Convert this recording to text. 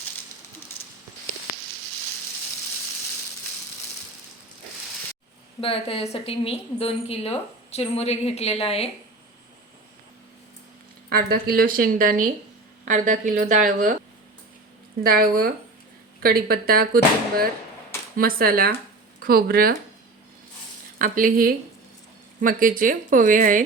बघा, त्याच्यासाठी मी 2 किलो चिरमुरे घेतलेला आहे, अर्धा किलो शेंगदाणे, अर्धा किलो डाळवं, कढीपत्ता, कोथिंबीर, मसाला, खोबरं. आपले हे मक्याचे पोहे आहेत.